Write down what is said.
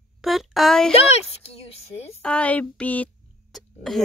But I No excuses. I beat.